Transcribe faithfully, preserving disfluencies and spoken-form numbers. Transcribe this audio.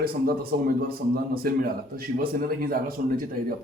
समजा तसा उमेदवार समजा नसेल मिळाला तर शिवसेनेला ही जागा सोडण्याची तयारी.